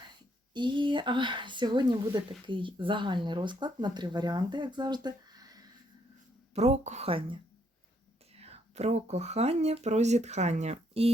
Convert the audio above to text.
І сьогодні буде такий загальний розклад на три варіанти, як завжди, про кохання. Про кохання, про зітхання. І